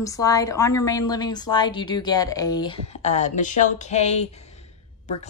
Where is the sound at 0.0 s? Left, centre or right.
Centre.